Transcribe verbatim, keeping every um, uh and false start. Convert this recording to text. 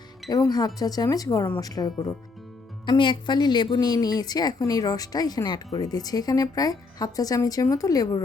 এবং হাফ চা চামচ গরম মশলার গুঁড়ো। আমি এক ফালি লেবু নিয়ে নিয়েছি, এখন এই রসটা এখানে অ্যাড করে দিচ্ছি। এখানে প্রায় হাফ চা চামচের মতো লেবুর।